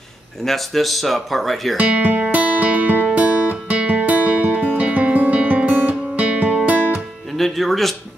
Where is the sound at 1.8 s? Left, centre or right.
Right.